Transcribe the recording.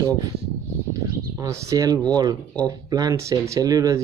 Of cell wall of plant cell. Cellulose.